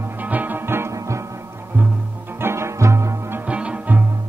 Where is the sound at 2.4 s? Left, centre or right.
Right.